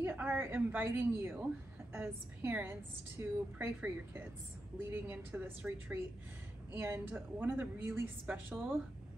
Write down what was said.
We are inviting you as parents to pray for your kids leading into this retreat. And one of the really special